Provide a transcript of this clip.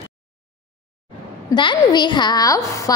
Then we have